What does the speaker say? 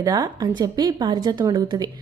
అని చెప్పి పారిజాతం అడుగుతుంది.